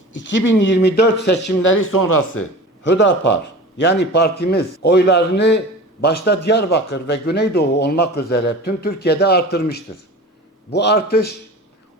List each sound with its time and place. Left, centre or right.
0.1 s a man's voice: left
2.0 s speech: left
2.3 s a man's voice: left